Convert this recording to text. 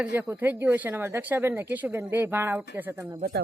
જેખું થઈ ગયું હશે ને અમારે દક્ષાબેન ને કિશુબેન બે ભાણા ઉટકે છે, તમને બતાવું.